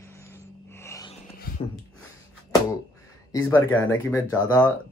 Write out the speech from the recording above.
तो इस बार क्या है ना कि मैं ज़्यादा